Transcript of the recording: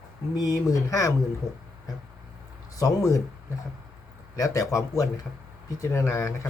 มี15,000 16,000ครับ20,000นะครับ แล้วแต่ความอ้วนนะครับ พิจารณานะครับ